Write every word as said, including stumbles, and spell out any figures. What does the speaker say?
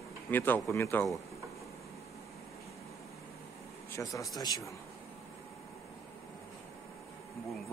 Металл по металлу. Сейчас растачиваем. Будем.